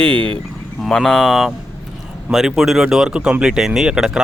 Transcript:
మన మర్రిపూడి రోడ్డు వరకు కంప్లీట్ అయింది. ఇక్కడ.